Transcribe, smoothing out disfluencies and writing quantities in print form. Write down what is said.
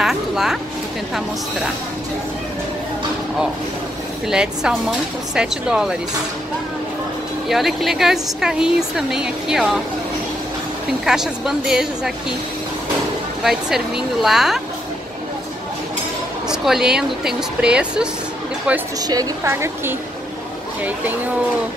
Lá, vou tentar mostrar. Ó, filé de salmão por 7 dólares. E olha que legais os carrinhos também aqui, ó. Tu encaixa as bandejas aqui. Vai te servindo lá, escolhendo, tem os preços. Depois tu chega e paga aqui. E aí tem o...